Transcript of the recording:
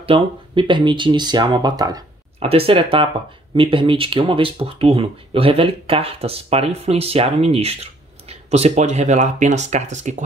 Então, me permite iniciar uma batalha. A terceira etapa me permite que uma vez por turno eu revele cartas para influenciar o ministro. Você pode revelar apenas cartas que